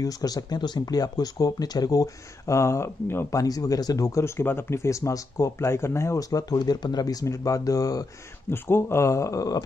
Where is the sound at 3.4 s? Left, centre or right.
Left.